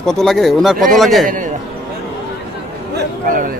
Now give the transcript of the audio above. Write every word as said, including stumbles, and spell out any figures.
কত লাগে ওনার? কত লাগে?